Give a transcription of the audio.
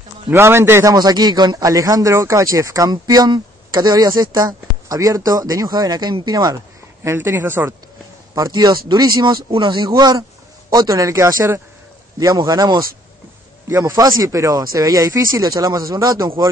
Nuevamente estamos aquí con Alejandro Kabachev, campeón categoría sexta, abierto de New Haven acá en Pinamar, en el Tenis Resort. Partidos durísimos, uno sin jugar, otro en el que ayer, digamos, ganamos, digamos, fácil, pero se veía difícil, lo charlamos hace un rato, un jugador.